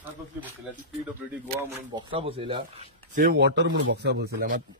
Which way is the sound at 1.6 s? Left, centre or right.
Centre.